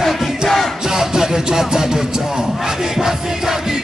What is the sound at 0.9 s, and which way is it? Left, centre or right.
Music, centre.